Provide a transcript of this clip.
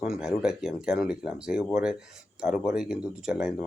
ভ্যালুটা কী, আমি কেন লিখলাম, সেই উপরে তার উপরেই কিন্তু দু চার লাইন।